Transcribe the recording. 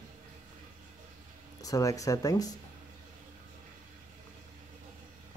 Select settings.